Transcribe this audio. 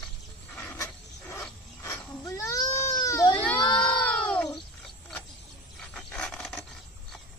Blue. Blue.